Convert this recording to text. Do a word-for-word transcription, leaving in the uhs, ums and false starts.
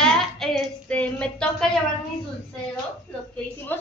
Este, me toca llevar mis dulceros, los que hicimos.